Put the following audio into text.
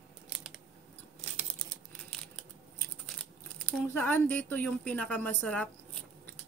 Kung saan dito yung pinakamasarap.